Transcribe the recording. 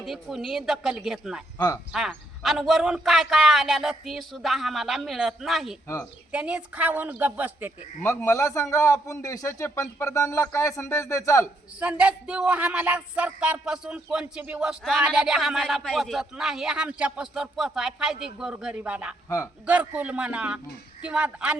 कुणी दखल घेत नाही. हा, आणि वरून काय काय आल्यालं ती सुद्धा आम्हाला मिळत नाही. त्यांनीच खाऊन गप्प बसते ते. मग मला सांगा, आपण देशाचे पंतप्रधानला काय संदेश देचाल? संदेश देऊ, आम्हाला सरकारपासून कोणची बी वस्तू आलेली आम्हाला पोचत नाही. आमच्या पस्तर पोचाय फायदे गोरगरिबाला. घरकुल म्हणा किंवा.